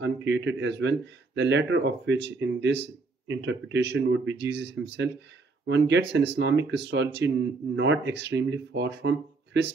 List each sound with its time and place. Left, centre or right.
0.0 s speech: right